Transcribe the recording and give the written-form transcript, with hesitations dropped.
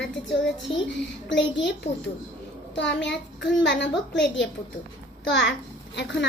বানাতে চলেছি ক্লে দিয়ে পুতুল। তো আমি এখন বানাবো ক্লে দিয়ে পুতুল। তো এখন।